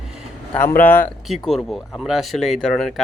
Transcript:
তা আমরা কি করব? আমরা আসলে এই ধরনের।